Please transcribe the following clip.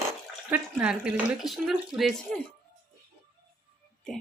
But নারকেলগুলো কি সুন্দর কুড়েছে।